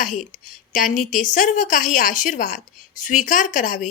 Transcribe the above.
आहेत, त्यांनी ते सर्व काही आशीर्वाद स्वीकार करावे.